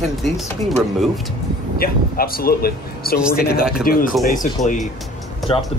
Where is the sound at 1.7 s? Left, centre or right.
Left.